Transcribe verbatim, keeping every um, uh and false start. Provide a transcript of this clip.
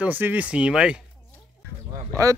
Tem um servicinho, mas... Olha.